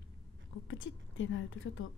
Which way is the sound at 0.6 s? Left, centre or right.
Left.